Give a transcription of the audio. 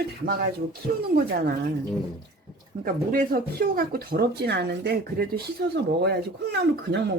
담아가지고 키우는 거잖아. 그러니까 물에서 키워갖고 더럽진 않은데 그래도 씻어서 먹어야지. 콩나물 그냥 먹.